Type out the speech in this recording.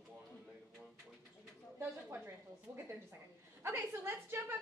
1, -1, 1 equals 2. Those are quadrantals. We'll get there in just a second. Okay, so let's jump up.